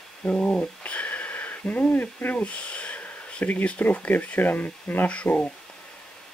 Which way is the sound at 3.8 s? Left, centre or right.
Left.